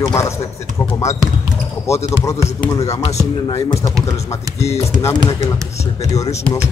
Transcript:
Ομάδα στο επιθετικό κομμάτι. Οπότε το πρώτο ζητούμενο για μας είναι να είμαστε αποτελεσματικοί στην άμυνα και να τους περιορίσουμε όσο